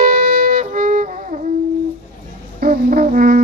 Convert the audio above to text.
(no speech)